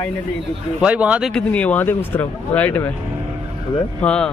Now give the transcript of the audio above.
भाई वहाँ देख कितनी है, वहाँ देख उस तरफ राइट में। उधर? हाँ।